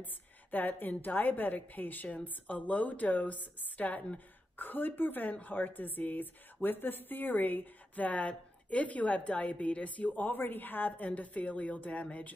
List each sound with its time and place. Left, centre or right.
0.0 s a woman's voice: left